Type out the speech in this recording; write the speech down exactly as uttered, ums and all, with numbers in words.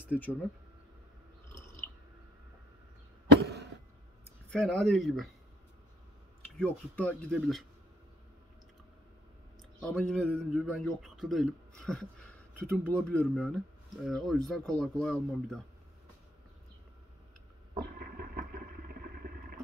İçiyorum hep. Fena değil gibi. Yoklukta gidebilir. Ama yine dediğim gibi ben yoklukta değilim. Tütün bulabiliyorum yani. Ee, o yüzden kolay kolay almam bir daha.